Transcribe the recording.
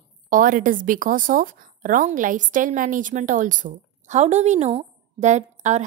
Or it is because of wrong lifestyle management also. How do we know that our